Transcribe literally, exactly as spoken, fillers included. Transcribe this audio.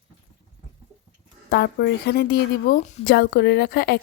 তারপর এখানে দিয়ে দিব জাল করে রাখা এক।